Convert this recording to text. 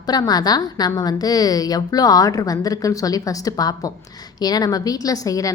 அப்புறமா தான் நம்ம வந்து எவ்வளோ ஆர்டர் வந்திருக்குன்னு சொல்லி ஃபஸ்ட்டு பார்ப்போம். ஏன்னா நம்ம வீட்டில் செய்கிற.